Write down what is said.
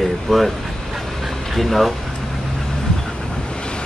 But, you know.